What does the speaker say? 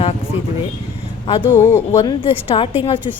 ಹಾಕ್ಸಿದ್ವಿ. ಅದು ಒಂದು ಸ್ಟಾರ್ಟಿಂಗಲ್ಲಿ.